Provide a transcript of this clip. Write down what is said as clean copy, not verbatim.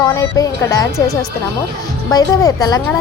On అయిపోయి ఇంకా dance వేసేస్తున్నాము. By the way, Telangana.